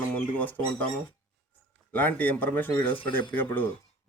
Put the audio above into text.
ముందుకు వస్తూ ఉంటాము. ఇలాంటి ఇన్ఫర్మేషన్ వీడియోస్ తోటి ఎప్పటికప్పుడు.